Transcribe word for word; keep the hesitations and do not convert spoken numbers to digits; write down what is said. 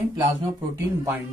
Plasma protein bind.